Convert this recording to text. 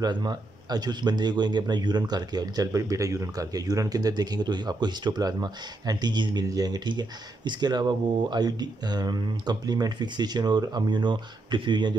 अच्छा, उस बंदे को कहेंगे अपना यूरिन करके, चल बेटा यूरिन करके, यूरिन के अंदर देखेंगे तो आपको हिस्टोप्लाज्मा एंटीजन मिल जाएंगे, ठीक है। इसके अलावा वो ID complement fixation और इम्यूनो डिफ्यूजन।